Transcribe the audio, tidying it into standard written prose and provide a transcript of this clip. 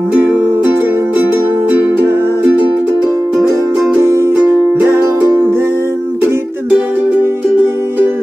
New friends, new life. Remember me now and then, keep the memory.